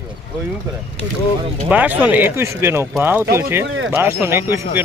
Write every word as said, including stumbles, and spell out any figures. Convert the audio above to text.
બારસો ને એકવીસ રૂપિયાનો ભાવ થયો છે, બારસો ને એકવીસ રૂપિયાનો.